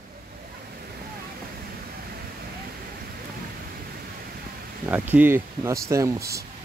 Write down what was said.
Aqui nós temos